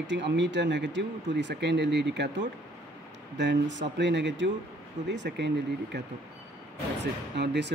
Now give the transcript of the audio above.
Connecting ammeter negative to the second LED cathode, then supply negative to the second LED cathode. That's it. Now this